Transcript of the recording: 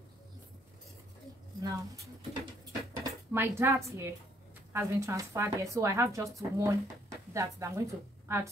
Now my dart here has been transferred here, so I have just one dart that I'm going to add.